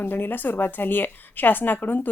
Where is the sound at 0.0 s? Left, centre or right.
Left.